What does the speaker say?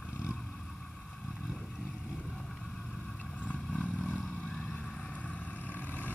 (no speech)